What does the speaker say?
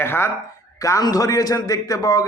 হাত কান ধরিয়েছেন দেখতে পাওয়া।